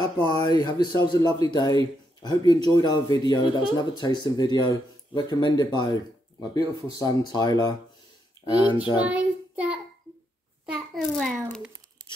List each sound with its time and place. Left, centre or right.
0.0 s speech: centre
9.0 s child singing: centre
10.6 s a sound: centre